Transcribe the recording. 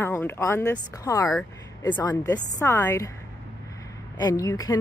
On this car is on this side, and you can